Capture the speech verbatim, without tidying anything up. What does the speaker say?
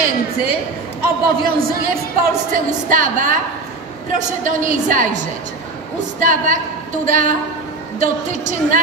Tysięcy obowiązuje w Polsce ustawa, proszę do niej zajrzeć. Ustawa, która dotyczy